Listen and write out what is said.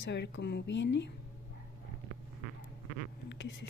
A ver cómo viene. ¿Qué es